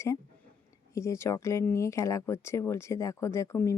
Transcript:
এই যে চকলেট নিয়ে খেলা করছে, বলছে দেখো দেখো।